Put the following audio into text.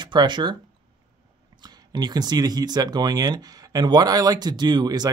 Pressure, and you can see the heatset going in. And what I like to do is I